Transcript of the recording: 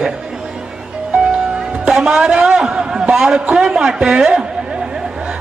તમારા બાળકો માટે.